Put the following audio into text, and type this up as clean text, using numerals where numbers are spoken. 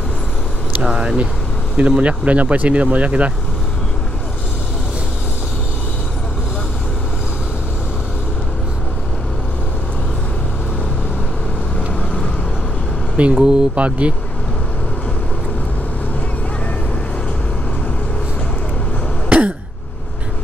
Nah, ini teman ya, udah nyampe sini teman ya kita. Minggu pagi.